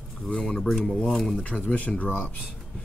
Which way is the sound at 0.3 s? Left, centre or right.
Centre.